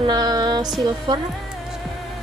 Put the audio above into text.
Warna silver.